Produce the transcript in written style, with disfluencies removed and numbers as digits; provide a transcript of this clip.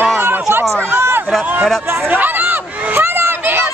Arm, watch your arm. Head up, head up. Head up! Head up, Mia!